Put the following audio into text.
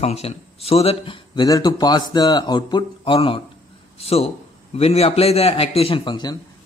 Function so that whether to pass the output or not. So when we apply the activation function,